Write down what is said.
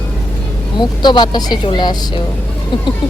মুক্ত বাতাসে চলে আসছে ও।